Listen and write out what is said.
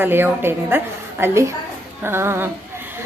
Layout ಏನಿದೆ ಅಲ್ಲಿ.